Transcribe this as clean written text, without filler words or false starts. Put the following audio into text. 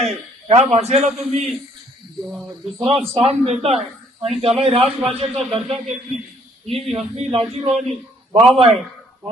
या भाषेला तुम्ही दुसरा स्थान देताय आणि त्याला राजभाषेचा दर्जा देत नाही, ही अगदी लाजिरवाणी बाब आहे.